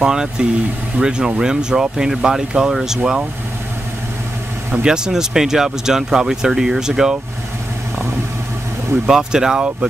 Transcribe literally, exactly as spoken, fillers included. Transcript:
On it, the original rims are all painted body color as well. I'm guessing this paint job was done probably thirty years ago. Um, we buffed it out, but